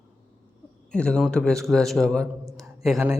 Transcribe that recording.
এরকম একটা পেজ খুলে আসবে। আবার এখানে।